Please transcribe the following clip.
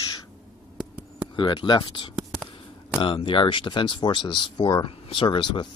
Who had left the Irish Defence Forces for service with